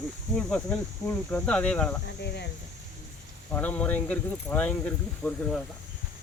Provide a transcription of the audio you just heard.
School பசங்களுக்கு school விட்டு வந்தால் அதே வேலை தான். அதே வேலை தான். பணம் முறை எங்கே இருக்குது, பணம் எங்கே இருக்குது, பொறுக்கிற வேலை தான்.